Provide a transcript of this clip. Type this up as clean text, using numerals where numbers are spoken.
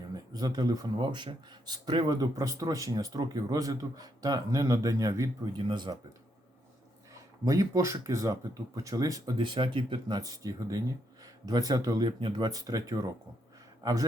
Зателефонувавши з приводу прострочення строків розгляду та ненадання відповіді на запит. Мої пошуки запиту почались о 10:15 годині 20 липня 2023 року, а вже